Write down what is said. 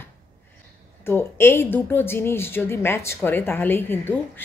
তো এই দুটো জিনিস যদি ম্যাচ করে তাহলেই কিন্তু।